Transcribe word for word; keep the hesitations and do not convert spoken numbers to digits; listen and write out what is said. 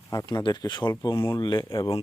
আপনাদেরকে স্বল্প মূল্যে এবং।